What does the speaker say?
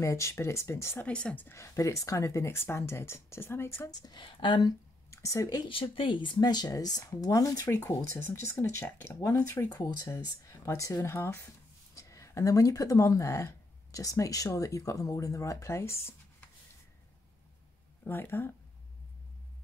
Image, but it's been, does that make sense? But it's kind of been expanded. Does that make sense? So each of these measures 1 3/4. I'm just going to check, yeah, 1 3/4 by 2.5. And then when you put them on there, just make sure that you've got them all in the right place, like that.